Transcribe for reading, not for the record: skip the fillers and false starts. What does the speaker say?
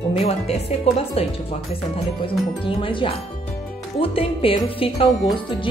O meu até secou bastante, eu vou acrescentar depois um pouquinho mais de água. O tempero fica ao gosto de